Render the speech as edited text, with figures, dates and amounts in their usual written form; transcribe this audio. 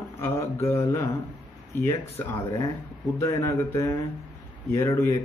ಅಗಲ ಎಕ್ಸ್ ಆದರೆ ಉದ್ದ ಏನಾಗುತ್ತೆ? 2.